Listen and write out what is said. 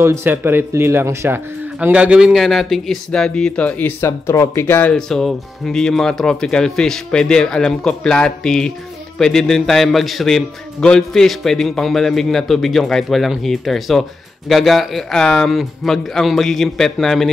Sold separately lang siya. Ang gagawin nga nating isda dito is subtropical. So, hindi yung mga tropical fish. Pwede, alam ko, platy. Pwede din tayo mag-shrimp. Goldfish, pwedeng pang malamig na tubig yung kahit walang heater. So, ang magiging pet namin.